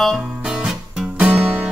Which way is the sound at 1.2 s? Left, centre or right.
Centre.